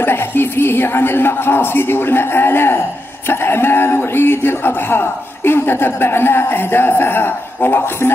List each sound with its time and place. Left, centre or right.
0.0 s a man's voice: left